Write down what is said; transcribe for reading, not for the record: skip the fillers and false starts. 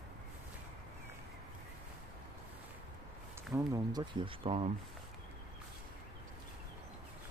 Und unser Kirschbaum.